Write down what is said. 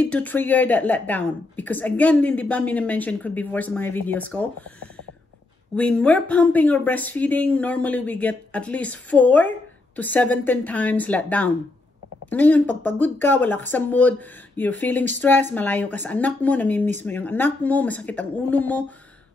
To trigger that letdown. Because again, hindi ba mini-mention ko before sa mga videos ko, when we're pumping or breastfeeding, normally we get at least 4 to 17 times letdown. Ngayon, pag pagod ka, wala ka sa mood, you're feeling stressed, malayo ka sa anak mo, namimiss mo yung anak mo, masakit ang ulo mo,